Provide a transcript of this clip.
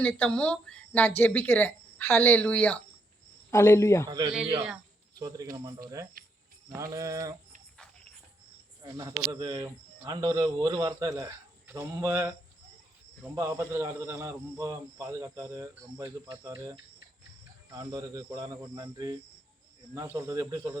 நித்தமும் நான் ஜெபிக்கிறேன். ஹல்லேலூயா. ஹல்லேலூயா. ஹல்லேலூயா. சோத்திரிக்கிறோம் ஆண்டவரே. நான் என்ன சொல்கிறது, ஆண்டவர் ஒரு வார்த்தை இல்லை, ரொம்ப ரொம்ப ஆபத்தில் காலத்துலலாம் ரொம்ப பாதுகாத்தார், ரொம்ப இது பார்த்தாரு. ஆண்டவருக்கு கோடான கோடி நன்றி. என்ன சொல்கிறது, எப்படி சொல்கிறது.